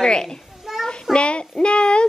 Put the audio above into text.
No, no.